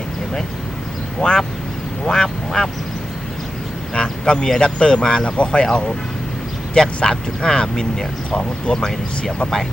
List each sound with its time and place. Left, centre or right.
1.2 s speech: centre
2.0 s quack: centre
3.9 s a sound: centre
4.8 s speech: left